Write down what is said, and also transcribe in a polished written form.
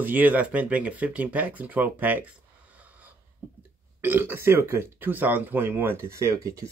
Years I spent drinking 15 packs and 12 packs. Circa 2021 to circa.